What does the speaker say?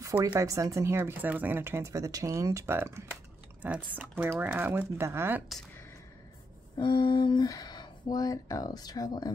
45 cents in here because I wasn't going to transfer the change, but that's where we're at with that. What else? TravelMI.